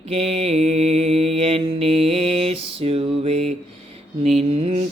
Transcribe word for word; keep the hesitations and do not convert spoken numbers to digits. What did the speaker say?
എന്നേശുവേ നിൻ.